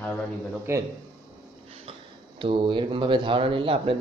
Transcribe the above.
ধারণা নেবেন। ওকে, তো এরকমভাবে ধারণা নিলে আপনাদের।